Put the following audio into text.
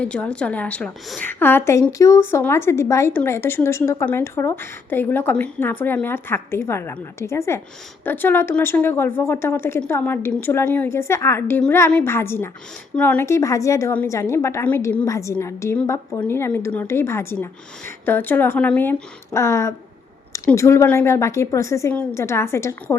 জল চলে আসলো। Thank you so much দিবাই, তোমরা এত সুন্দর সুন্দর কমেন্ট করো। তো এগুলো কমেন্ট না পড়ে আমি আর থাকতেই পারলাম না, ঠিক আছে? তো চলো, তোমার সঙ্গে গল্প করতে করতে কিন্তু আমার ডিম চুলানি হয়ে গেছে। আর ডিমরা আমি ভাজি না, তোমরা অনেকেই ভাজিয়া দেও আমি জানি, বাট আমি ডিম ভাজি না। ডিম বা পনির আমি দুটোই ভাজি না। তো চলো, এখন আমি ঝোল বানাইবার বাকি প্রসেসিং যেটা আছে এটা।